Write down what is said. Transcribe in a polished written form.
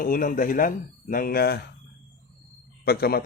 Unang dahilan ng pagkamatay.